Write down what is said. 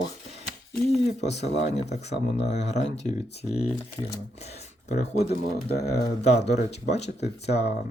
І посилання так само на гарантію від цієї фірми. Переходимо до, да, до речі, бачите, ця